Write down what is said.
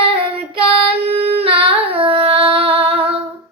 কান্না।